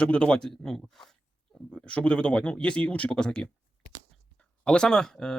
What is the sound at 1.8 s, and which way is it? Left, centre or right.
Speech, left.